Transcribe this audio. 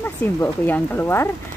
Simbokku yang keluar.